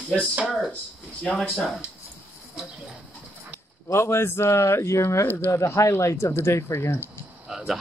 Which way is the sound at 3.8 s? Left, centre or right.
Left.